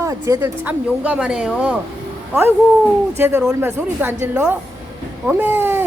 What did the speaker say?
쟤들 참 용감하네요. 아이고, 쟤들 얼마 소리도 안 질러? 어메.